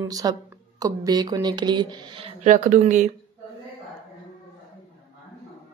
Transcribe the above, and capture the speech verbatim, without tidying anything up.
सबको बेक होने के लिए रख दूंगी।